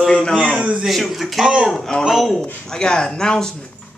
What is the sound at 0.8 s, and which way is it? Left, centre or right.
Speech, centre.